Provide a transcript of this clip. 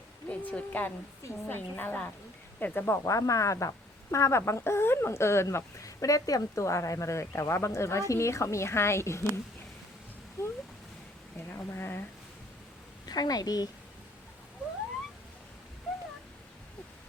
เปลี่ยนชุดกันมุ้งมิ้งน่ารักเดี๋ยวจะบอกว่ามาแบบบังเอิญบังเอิญแบบไม่ได้เตรียมตัวอะไรมาเลย แต่ว่าบังเอิญว่าที่นี่เขามีให้ เดี๋ยวเรามา ข้างไหนดี